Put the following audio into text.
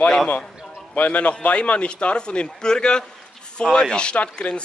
Weimar. Ja. Weil man nach Weimar nicht darf und den Bürger vor die Stadtgrenze.